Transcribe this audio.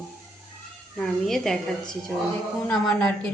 নামিয়ে দেখাচ্ছি। চলুন দেখুন আমার নারকেল।